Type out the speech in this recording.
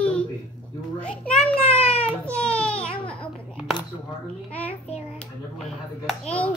Don't be. You were right. No, no, yay! I want to open it. You weren't so hard on me. I feel it. I never would have had the guts to.